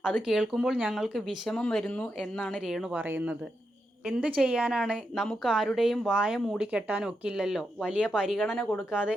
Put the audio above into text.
അത് കേൾക്കുമ്പോൾ ഞങ്ങൾക്ക് വിഷമം വരുന്നു എന്നാണ് രേണു പറയുന്നത്. എന്ത് ചെയ്യാനാണ്, നമുക്ക് ആരുടെയും വായ മൂടിക്കെട്ടാനൊക്കില്ലല്ലോ. വലിയ പരിഗണന കൊടുക്കാതെ.